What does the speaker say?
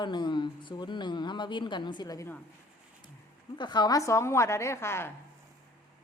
91 01 เฮามาวิ่นกันจังซี่ล่ะพี่น้อง มันก็เข้ามาสองงวดแล้วเด้อค่ะ